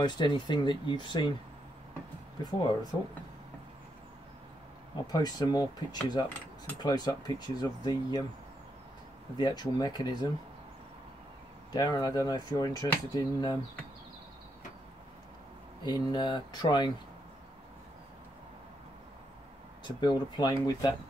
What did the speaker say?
Almost anything that you've seen before, I would have thought. I'll post some more pictures up, some close-up pictures of the actual mechanism. Darren, I don't know if you're interested in trying to build a plane with that.